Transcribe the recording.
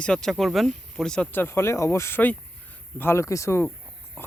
পরিচর্যা করবেন, পরিচর্যার ফলে অবশ্যই ভালো কিছু।